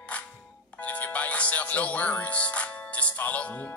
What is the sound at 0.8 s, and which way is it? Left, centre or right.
Music, left.